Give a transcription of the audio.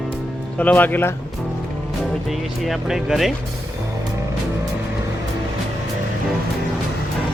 ચલો વાઘેલા, હવે જઈએ છીએ આપણે ઘરે.